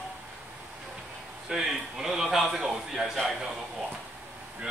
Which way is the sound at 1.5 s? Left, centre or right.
Centre.